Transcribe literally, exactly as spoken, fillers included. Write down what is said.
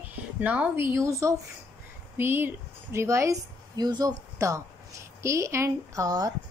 Now we use of we revise use of the. A and R.